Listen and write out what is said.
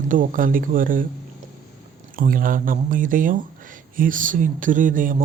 வந்து உக்காந்திக்குவார். ஓகேங்களா? நம்ம இதயம் இயேசுவின் திரு இதயமாக.